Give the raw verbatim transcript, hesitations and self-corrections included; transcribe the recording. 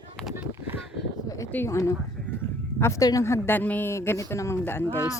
So, ito yung ano. After ng hagdan, may ganito namang daan, guys.